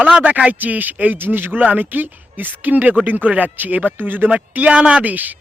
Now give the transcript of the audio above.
গলা দেখাইছিস, এই জিনিসগুলো আমি কি স্ক্রিন রেকর্ডিং করে রাখছি। এবার তুই যদি আমার টিয়া না দিস,